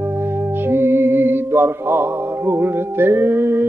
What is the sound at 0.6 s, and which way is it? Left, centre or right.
Music, right.